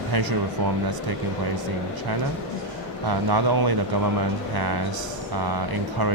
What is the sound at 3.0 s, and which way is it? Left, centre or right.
Speech, right.